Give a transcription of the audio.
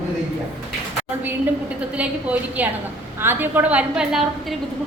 അപ്പോൾ വീണ്ടും കുട്ടിത്തത്തിലേക്ക് പോയിരിക്കുകയാണെന്ന്. ആദ്യമൊക്കെ കൂടെ വരുമ്പോൾ എല്ലാവർക്കും ഇത്തിരി ബുദ്ധിമുട്ട്.